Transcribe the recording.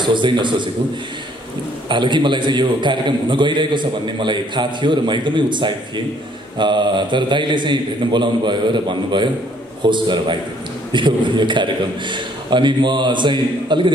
सोच्दै नसोचेको। हालाकि मलाई चाहिँ यो कार्यक्रम हुन गइरहेको छ भन्ने मलाई थाहा थियो र म एकदमै उत्साहित थिएँ। तर दाइले चाहिँ भेट्न बोलाउनु भयो र भन्नुभयो, होस् गर भाइ यो कार्यक्रम। अनि म चाहिँ अलिकति।